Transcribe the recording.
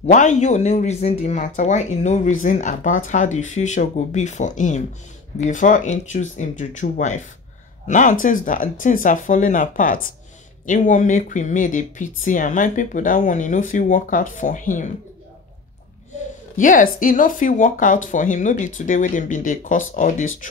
Why you no reason the matter? Why e no reason about how the future go be for him before he choose him juju wife? Now things are falling apart. He won't make Queen May dey pity am. My people, that one e no fit work out for him. Yes, e no fit work out for him. No be today wey dem been dey cause all this.